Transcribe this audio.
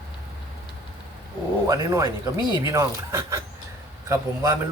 โอ้อันน้อยๆนี่ก็มีพี่น้อง ครับผมว่ามัน